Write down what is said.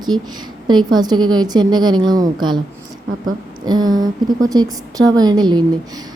എനിക്ക് ബ്രേക്ക്ഫാസ്റ്റൊക്കെ കഴിച്ച് എന്റെ കാര്യങ്ങൾ നോക്കാമല്ലോ. അപ്പം പിന്നെ കുറച്ച് എക്സ്ട്രാ വേണമല്ലോ ഇന്ന്.